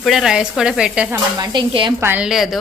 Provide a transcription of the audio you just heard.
ఇప్పుడే రైస్ కూడా పెట్టేసామన్నమాట, ఇంకేం పని లేదు.